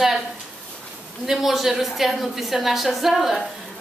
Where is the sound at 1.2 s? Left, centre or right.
Centre.